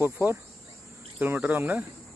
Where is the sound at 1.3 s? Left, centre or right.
Right.